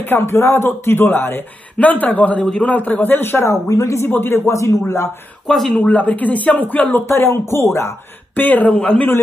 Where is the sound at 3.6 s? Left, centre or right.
Left.